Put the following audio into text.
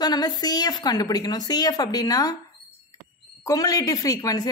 So நம்ம CF கண்டுபிடிக்கணும். CF அப்படின்னா குமுலேட்டிவ் ஃப்ரீக்வன்சி.